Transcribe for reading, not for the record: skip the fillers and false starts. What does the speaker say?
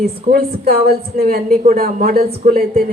Schools కావాల్సినవి అన్నీ కూడా మోడల్ స్కూల్ అయితే.